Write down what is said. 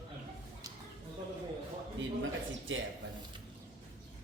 ดินมันก็สิแจบบัดนี้